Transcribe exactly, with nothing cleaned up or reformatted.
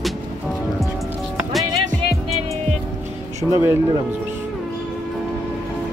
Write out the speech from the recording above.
Buyurun biletleri. Şunda bir elli liramız var.